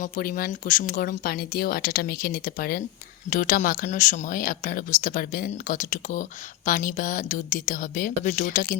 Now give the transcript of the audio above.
পরিমাণ কুসুম গরম পানি দিয়েও আটাটা মেখে নিতে পারেন। ডোটা মাখানোর সময় আপনারা বুঝতে পারবেন কতটুকু পানি বা দুধ দিতে হবে। তবে ডোটা কিন্তু